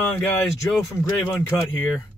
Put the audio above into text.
On guys, Joe from Grave Uncut here.